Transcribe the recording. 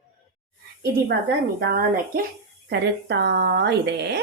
ಇದಿವಾಗ ನಿಧಾನಕ್ಕೆ ಕರಗ್ತಾ ಇದೆ.